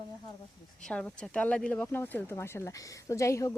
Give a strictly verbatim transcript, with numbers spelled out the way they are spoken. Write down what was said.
ষাঁড় বাচ্চা। তো আল্লাহ দিলে বকনা বাচ্চা তো মাশাল্লাহ। তো যাই হোক।